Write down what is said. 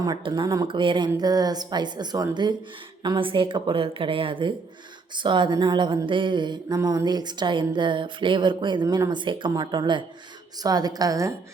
மட்டும்தான். நமக்கு வேறு எந்த ஸ்பைசஸும் வந்து நம்ம சேர்க்க போகிறது கிடையாது. ஸோ அதனால் வந்து நம்ம வந்து எக்ஸ்ட்ரா எந்த ஃப்ளேவருக்கும் எதுவுமே நம்ம சேர்க்க மாட்டோம்ல. ஸோ அதுக்காக.